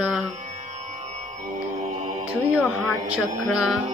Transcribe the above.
To your heart chakra.